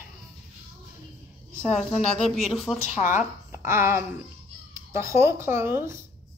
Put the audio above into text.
So it's another beautiful top. The whole clothes.